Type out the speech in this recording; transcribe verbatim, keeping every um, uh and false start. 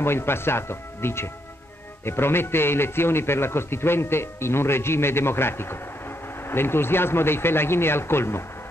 Il passato, dice, e promette elezioni per la Costituente in un regime democratico. L'entusiasmo dei Fellahin è al colmo.